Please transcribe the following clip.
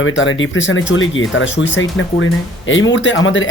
তারা ডিপ্রেশনে চলে গিয়ে তারা সুইসাইড না করে নেয়। এই মুহূর্তে আমাদের।